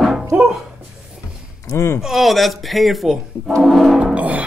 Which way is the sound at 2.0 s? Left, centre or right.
Centre.